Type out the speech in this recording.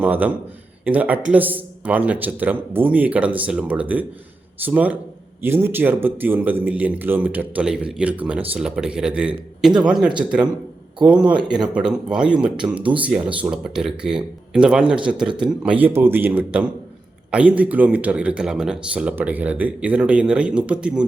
மாதம் இந்த அட்லஸ் வால் நட்சத்திரம் பூமியை கடந்து செல்லும் பொழுது சுமார் 269 மில்லியன் கிலோமீட்டர் தொலைவில் இருக்கும் என சொல்லப்படுகிறது. இந்த வால் நட்சத்திரம் கோமா எனப்படும் வாயு மற்றும் தூசியால் சூழப்பட்டிருக்கு. இந்த வால் நட்சத்திரத்தின் மையப்பகுதியின் விட்டம் 5 கிலோமீட்டர் இருக்கலாம் என சொல்லப்படுகிறது. இதனுடைய நிறை 33.